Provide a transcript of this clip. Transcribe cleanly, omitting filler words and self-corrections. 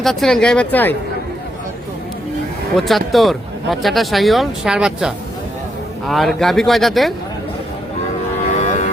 যাচ্ছিলেন গাই বাচ্চায়? 75। বাচ্চাটা শাহিওয়াল ষাঁড় বাচ্চা। আর গাভী কয় দাঁতের?